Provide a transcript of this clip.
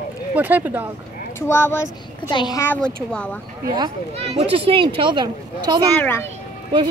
What type of dog? Chihuahuas, because I have a Chihuahua. Yeah? What's his name? Tell them. Tell them. Sarah. What's